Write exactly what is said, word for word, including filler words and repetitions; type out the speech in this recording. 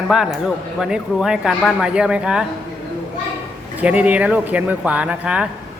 บ้านเหรอลูก วันนี้ครูให้การบ้านมาเยอะไหมคะ เขียนดีๆนะลูก เขียนมือขวานะคะ